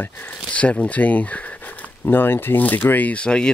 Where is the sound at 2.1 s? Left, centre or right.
Left.